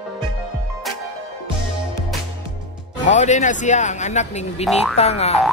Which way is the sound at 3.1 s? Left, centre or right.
Left.